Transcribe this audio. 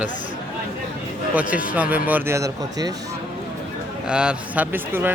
25 November 2025 আর 26 কুরবানি।